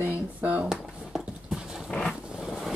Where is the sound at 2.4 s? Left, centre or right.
Centre.